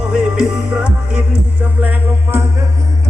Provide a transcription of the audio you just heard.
ให้เป็นพระอินทร์จำแรงลงมาเกิด